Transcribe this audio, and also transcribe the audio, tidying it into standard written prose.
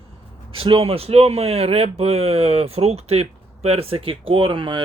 Шльоми, шльоми, реб, фрукти, персики, корм.